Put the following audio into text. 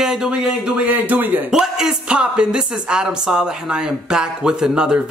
Gang, Doobie gang, Doobie gang, Doobie gang. What is poppin'? This is Adam Saleh and I am back with another